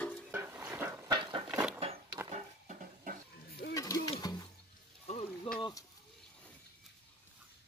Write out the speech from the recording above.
Allah.